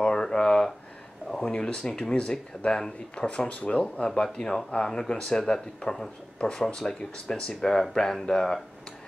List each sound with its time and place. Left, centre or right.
0.0 s a sound: centre
1.3 s speech: centre
4.1 s speech: centre